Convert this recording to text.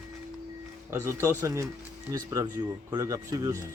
A to się nie sprawdziło. Kolega przywiózł.